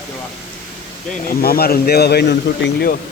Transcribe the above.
મામારું દેવાભાઈનું shooting લ્યો.